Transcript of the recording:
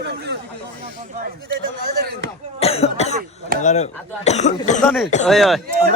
ওই, ওই।